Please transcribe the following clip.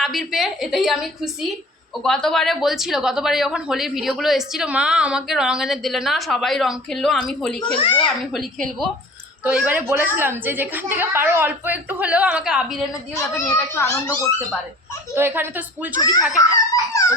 আবির পেয়ে এটাই আমি খুশি। ও গতবারে বলছিল, গতবারে যখন হোলির ভিডিওগুলো এসেছিলো, মা আমাকে রং এনে দিলে না, সবাই রং খেললো, আমি হোলি খেলবো, আমি হোলি খেলবো। তো এবারে বলেছিলাম যে যেখান থেকে পারো অল্প একটু হলেও আমাকে আবির এনে দিও, যাতে মেয়েটা একটু আনন্দ করতে পারে। তো এখানে তো স্কুল ছুটি থাকে না। তো।